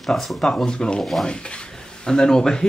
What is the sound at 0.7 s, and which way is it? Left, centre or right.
Speech, left.